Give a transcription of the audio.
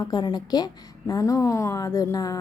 ಆ ಕಾರಣಕ್ಕೆ ನಾನು ಅದನ್ನು.